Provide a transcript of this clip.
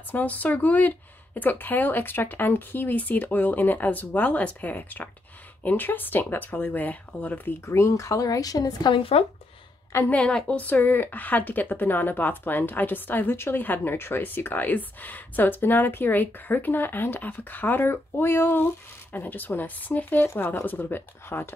It smells so good. It's got kale extract and kiwi seed oil in it as well as pear extract. Interesting. That's probably where a lot of the green coloration is coming from. And then I also had to get the banana bath blend. I literally had no choice, you guys. So it's banana puree, coconut and avocado oil. And I just want to sniff it. Wow, that was a little bit hard to